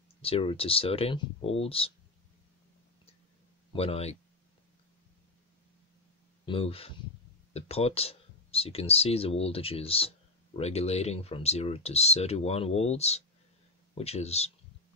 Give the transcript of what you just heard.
0 to 30 volts. When I move the pot, as you can see, the voltage is regulating from 0 to 31 volts, which is